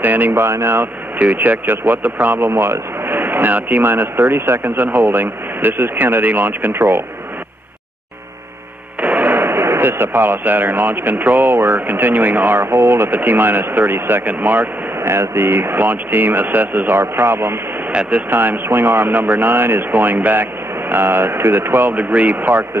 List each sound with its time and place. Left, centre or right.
0.0 s speech: right
1.2 s speech: right
9.0 s speech: right
15.0 s speech: right